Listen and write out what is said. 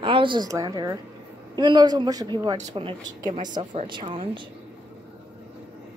I was just land here. Even though there's a bunch of people, I just want to get myself for a challenge.